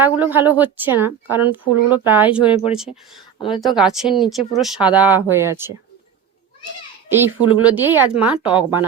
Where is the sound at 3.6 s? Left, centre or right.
Centre.